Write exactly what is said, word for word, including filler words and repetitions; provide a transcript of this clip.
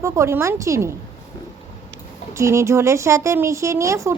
পরিমাণ চিনি। চিনি ঝোলের সাথে মিশিয়ে নিয়ে।